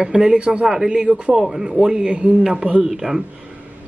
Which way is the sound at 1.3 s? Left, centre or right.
Centre.